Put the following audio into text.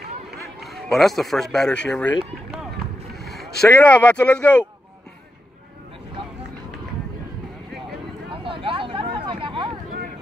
Well, that's the first batter she ever hit. Shake it off, Vato. Let's go.